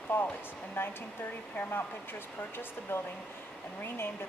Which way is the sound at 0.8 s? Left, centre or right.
Left.